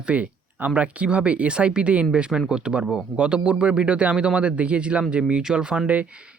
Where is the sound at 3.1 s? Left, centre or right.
Right.